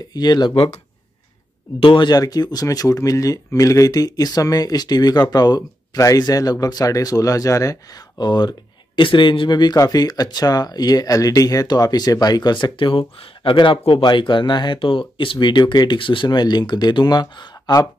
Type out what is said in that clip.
ये लगभग 2000 की उसमें छूट मिल गई थी। इस समय इस टीवी का प्राइस है लगभग 16,500 है और इस रेंज में भी काफ़ी अच्छा ये एलईडी है, तो आप इसे बाई कर सकते हो। अगर आपको बाई करना है तो इस वीडियो के डिस्क्रिप्शन में लिंक दे दूंगा, आप।